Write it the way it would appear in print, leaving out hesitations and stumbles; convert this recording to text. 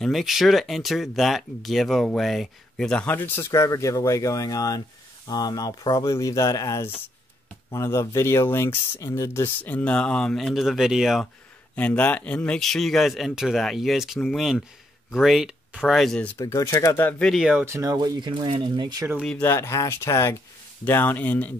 And make sure to enter that giveaway. We have the 100 subscriber giveaway going on. I'll probably leave that as one of the video links in the end of the video. And make sure you guys enter that. You guys can win great prizes. But go check out that video to know what you can win, and make sure to leave that hashtag down in